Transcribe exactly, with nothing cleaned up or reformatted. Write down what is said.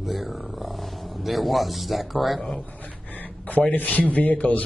There, uh, there was. Is that correct? Oh, quite a few vehicles.